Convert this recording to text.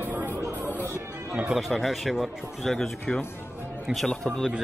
Arkadaşlar, her şey var. Çok güzel gözüküyor. İnşallah tadı da güzel.